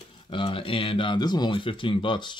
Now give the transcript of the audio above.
And this one's only 15 bucks.